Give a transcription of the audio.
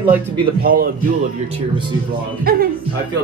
I'd like to be the Paula Abdul of your tiramisu vlog. I feel